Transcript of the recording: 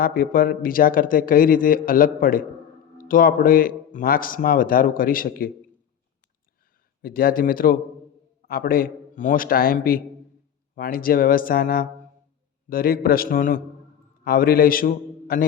આ પેપર બીજા કરતાં કઈ રીતે અલગ પડે તો આપણે માર્ક્સમાં વધારો કરી શકીએ. વિદ્યાર્થી મિત્રો, આપણે મોસ્ટ આઈએમપી વાણિજ્ય વ્યવસ્થાના દરેક પ્રશ્નોનું આવરી લઈશું અને.